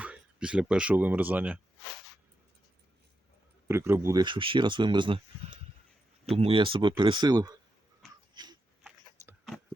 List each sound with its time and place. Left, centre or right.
0.0 s speech: centre
3.7 s speech: centre
8.4 s a sound: centre
8.8 s biting: centre